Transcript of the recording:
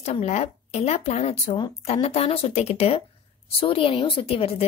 சிஸ்டமில் எல்லா பிளானட்ஸும் தன்னைத்தானே சுற்றிக்கிட்டு சூரியனையும் சுற்றி வருது.